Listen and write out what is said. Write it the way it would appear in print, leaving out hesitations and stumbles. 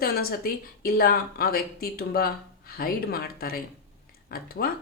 ಒಂದೊಂದು ಸತಿ ಇಲ್ಲ, ಆ ವ್ಯಕ್ತಿ ತುಂಬ ಹೈಡ್ ಮಾಡ್ತಾರೆ ಅಥವಾ.